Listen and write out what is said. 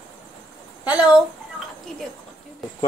Hello'.